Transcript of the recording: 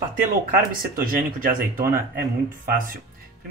Patê low carb cetogênico de azeitona é muito fácil.